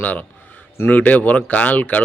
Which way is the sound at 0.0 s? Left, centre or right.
Left.